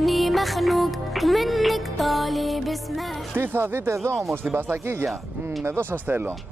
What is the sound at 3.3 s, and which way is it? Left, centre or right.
Speech, right.